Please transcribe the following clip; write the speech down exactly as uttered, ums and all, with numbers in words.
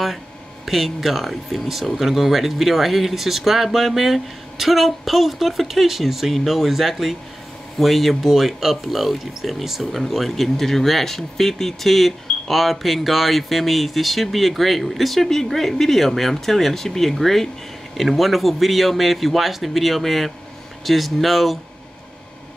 Pengar, you feel me? So we're gonna go and write this video right here. Hit the subscribe button, man. Turn on post notifications so you know exactly when your boy uploads, you feel me? So we're gonna go ahead and get into the reaction. fifty T R Pengar, you feel me? This should be a great, this should be a great video, man. I'm telling you, this should be a great and wonderful video, man. If you watch the video, man, just know